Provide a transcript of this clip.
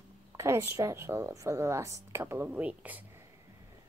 Kind of stressful for the last couple of weeks.